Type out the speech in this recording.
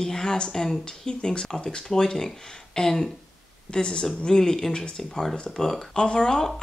He has and he thinks of exploiting. And this is a really interesting part of the book. Overall,